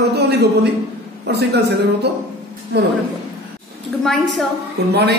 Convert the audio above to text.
हो तो ओलिगोपोली और सिंगल सेलर हो तो monopoly. Good morning sir. Good morning.